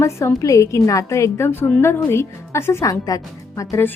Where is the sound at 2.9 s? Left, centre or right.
Left.